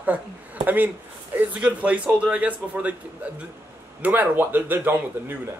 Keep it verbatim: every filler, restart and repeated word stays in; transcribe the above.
I mean, it's a good placeholder, I guess, before they... No matter what, they're, they're done with the new now.